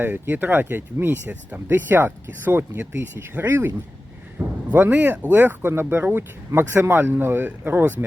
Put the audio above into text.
І тратять в місяць там десятки, сотні тисяч гривень, вони легко наберуть максимальний розмір.